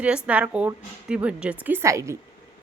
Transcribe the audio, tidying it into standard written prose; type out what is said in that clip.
असणार कोण, ती म्हणजेच की सायली.